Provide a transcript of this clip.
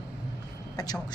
Почем?